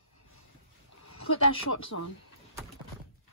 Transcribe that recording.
Put that shorts on.